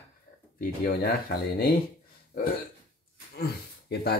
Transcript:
Videonya kali ini kita.